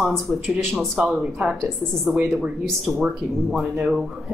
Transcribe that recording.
With traditional scholarly practice. This is the way that we're used to working. We want to know